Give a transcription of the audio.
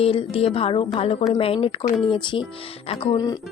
তেল দিয়ে ভালো ভালো করে ম্যারিনেট করে নিয়েছি। এখন।